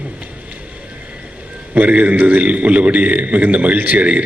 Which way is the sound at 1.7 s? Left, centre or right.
Right.